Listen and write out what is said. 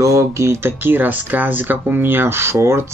Влоги, такие рассказы, как у меня шортс.